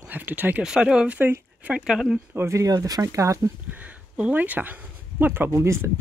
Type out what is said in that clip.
I'll have to take a photo of the front garden or a video of the front garden later. My problem is that